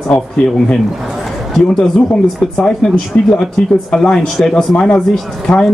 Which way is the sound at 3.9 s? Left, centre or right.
Centre.